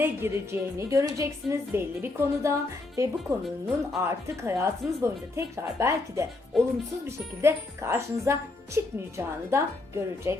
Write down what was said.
Gireceğini göreceksiniz belli bir konuda ve bu konunun artık hayatınız boyunca tekrar belki de olumsuz bir şekilde karşınıza çıkmayacağını da göreceksiniz.